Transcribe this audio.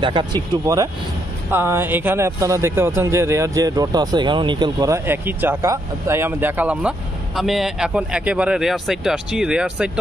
দেখাচ্ছি একটু পরে। এখানে আপনারা দেখতে পাচ্ছেন যে রেয়ার যে ডোরটা আছে এখানেও নিকেল করা, একই চাকা, তাই আমি দেখালাম না। আমি এখন একেবারে রেয়ার সাইডটা আসছি। রেয়ার সাইডটা।